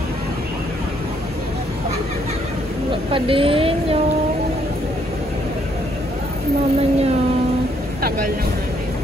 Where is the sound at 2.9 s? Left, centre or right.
Centre.